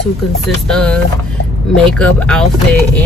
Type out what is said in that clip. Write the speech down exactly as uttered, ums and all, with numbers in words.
To consist of makeup, outfit,